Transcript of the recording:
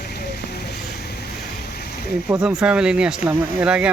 এই প্রথম ফ্যামিলি নিয়ে আসলাম, এর আগে।